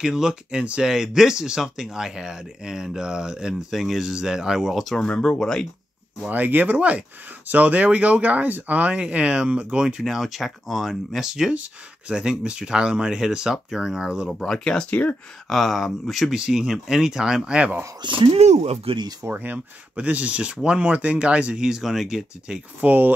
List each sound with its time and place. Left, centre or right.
0.0 s speech: centre
5.0 s speech: left
6.3 s speech: right
10.0 s speech: centre
11.5 s speech: right
14.4 s speech: centre
14.9 s speech: left
15.4 s speech: centre
16.3 s speech: centre
19.3 s speech: right
20.0 s speech: right; by 22.6 s centre
22.8 s speech: right